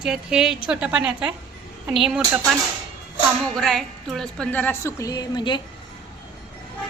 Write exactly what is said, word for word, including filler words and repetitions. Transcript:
हे छोटं पाण्याचं आहे आणि हे मोठं पान. हा मोगरा आहे. तुळस पण जरा सुकली आहे म्हणजे.